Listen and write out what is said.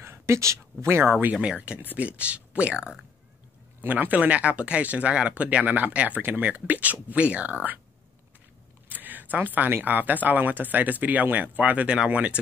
Bitch, where are we Americans, bitch? Where? When I'm filling out applications, I got to put down that I'm African American. Bitch, where? So I'm signing off. That's all I want to say. This video went farther than I wanted to.